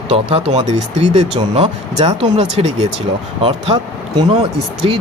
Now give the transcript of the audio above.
তথা তোমাদের স্ত্রীদের জন্য যা তোমরা ছেড়ে গিয়েছিল। অর্থাৎ কোনো স্ত্রী।